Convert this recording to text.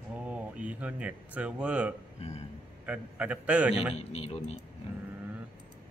โอ้ Ethernet Server อืม อะแดปเตอร์ใช่ไหม นี่รุ่นนี้ อืม